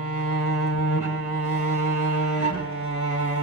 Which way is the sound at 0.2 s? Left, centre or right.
Left.